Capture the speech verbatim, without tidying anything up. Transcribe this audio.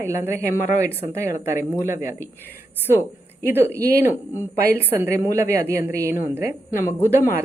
ಇಲ್ಲಾಂದರೆ ಹೆಮರಾಯ್ಡ್ಸ್ ಅಂತ ಹೇಳ್ತಾರೆ, ಮೂಲವ್ಯಾಧಿ. ಸೊ ಇದು ಏನು ಪೈಲ್ಸ್ ಅಂದರೆ, ಮೂಲವ್ಯಾಧಿ ಅಂದರೆ ಏನು ಅಂದರೆ, ನಮ್ಮ ಗುದ ಮಾರ್ಗ.